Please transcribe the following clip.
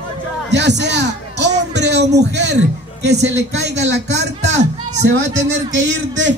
Ya sea hombre o mujer, que se le caiga la carta, se va a tener que ir de.